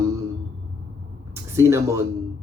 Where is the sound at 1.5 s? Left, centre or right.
Centre.